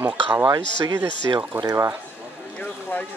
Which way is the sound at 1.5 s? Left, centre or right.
Right.